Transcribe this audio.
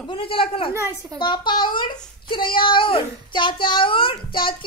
बुनू चला खेलो। पापा उड़, चिड़ैया उड़, चाचा उड़, चाची।